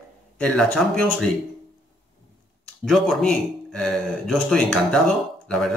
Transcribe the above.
en la Champions League. Yo por mí, yo estoy encantado, la verdad.